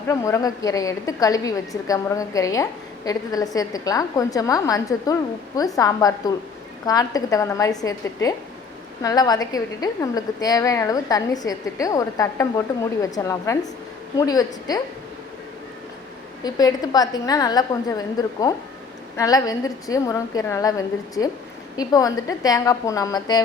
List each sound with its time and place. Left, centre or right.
0.1 s a woman's voice: centre
16.4 s a woman's voice: centre